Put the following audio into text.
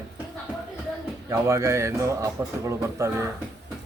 ಯಾವಾಗ ಏನೋ ಆಪತ್ತುಗಳು ಬರ್ತವೆ.